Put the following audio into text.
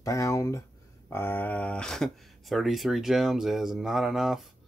Bound. 33 gems is not enough.